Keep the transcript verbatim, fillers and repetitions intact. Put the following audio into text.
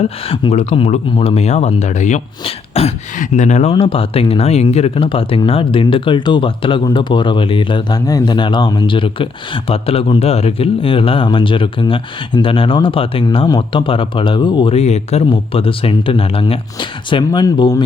உங்களுக்கு முழு முழுமையாக வந்தடையும். இந்த நிலம்னு பார்த்தீங்கன்னா எங்கே இருக்குன்னு பார்த்தீங்கன்னா திண்டுக்கல் டு வத்தலகுண்டு போகிற வழியில் தாங்க இந்த நிலம் அமைஞ்சிருக்கு. வத்தலகுண்டு அருகில் எல்லாம் அமைஞ்சிருக்குங்க. இந்த நிலம்னு பார்த்தீங்கன்னா மொத்தம் பரப்பளவு ஒரு ஏக்கர் முப்பது சென்ட் நிலங்க. செம்மண் பூமி.